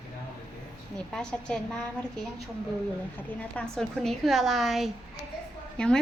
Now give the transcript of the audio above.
นี่ป้ายชัดเจนมากเมื่อกี้ยังชมวิวอยู่เลยค่ะที่หน้าต่างส่วนคนนี้คืออะไร ยังไม่